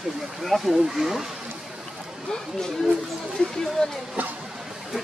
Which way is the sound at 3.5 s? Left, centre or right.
Left.